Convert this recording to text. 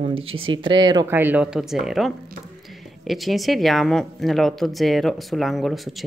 11, sì, 3 rocaille 8 0 e ci inseriamo nell'8 0 sull'angolo successivo.